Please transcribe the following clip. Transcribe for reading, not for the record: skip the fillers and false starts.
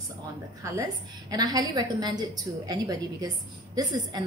On the colors, and I highly recommend it to anybody because this is an